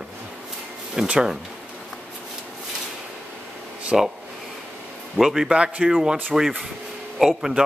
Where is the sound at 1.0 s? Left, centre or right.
Right.